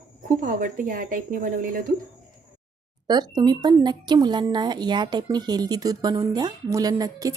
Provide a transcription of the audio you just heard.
खूप आवडतं या टाईपने बनवलेलं दूध. तर तुम्ही पण नक्की मुलांना या टाईपने हेल्दी दूध बनवून द्या, मुलं नक्कीच.